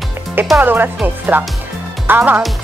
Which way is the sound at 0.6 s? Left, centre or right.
Right.